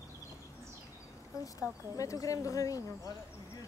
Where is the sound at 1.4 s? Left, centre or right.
Left.